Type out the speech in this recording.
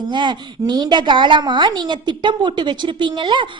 நீண்ட காலமா நீங்க திட்டம் போட்டு வச்சிருப்பீங்கல்ல,